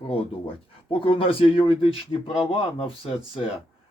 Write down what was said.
Продувати. Поки у нас є юридичні права на все це.